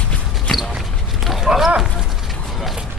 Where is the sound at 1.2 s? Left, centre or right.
Centre.